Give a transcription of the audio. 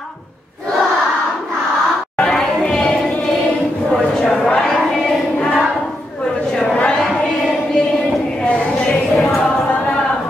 Right hand in, put your right hand out, put your right hand in, and shake it all about.